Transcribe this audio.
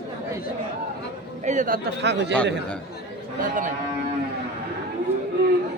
এই যে দাঁতটা ফাঁক হয়েছে, এই দেখেন। হ্যাঁ। দাঁতটা নাই।